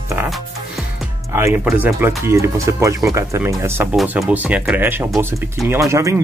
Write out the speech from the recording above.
Tá? Aí, por exemplo, aqui você pode colocar também essa bolsa, a bolsinha creche, a bolsa pequenininha, ela já vem